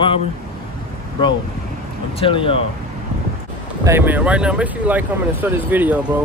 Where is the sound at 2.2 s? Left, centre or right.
Left.